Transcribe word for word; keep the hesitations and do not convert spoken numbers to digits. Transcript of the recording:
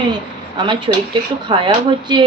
আমার শরীরটা একটু খারাপ হচ্ছে।